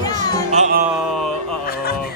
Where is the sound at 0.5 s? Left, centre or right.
Centre.